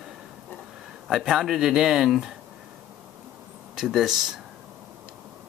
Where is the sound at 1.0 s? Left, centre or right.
Centre.